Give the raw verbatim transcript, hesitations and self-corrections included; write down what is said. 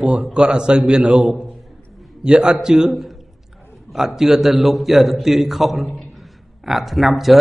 ព្រោះគាត់អត់សូវមានរោគ យើងអត់ជឿ អត់ជឿទៅលោកចេះទៅទាយខុសអាថ្នាំច្រើន។